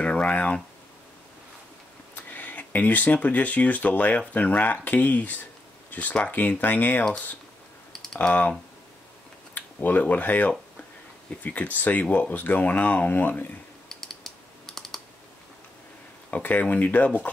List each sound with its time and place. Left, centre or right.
0.0 s a sound: left
2.1 s speech: left
7.9 s computer keyboard: centre
8.2 s speech: left
13.8 s computer keyboard: centre
16.3 s speech: left